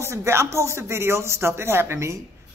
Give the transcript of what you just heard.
I'm posting videos of stuff that happened to me.